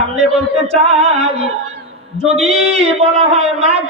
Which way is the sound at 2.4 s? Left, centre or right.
Right.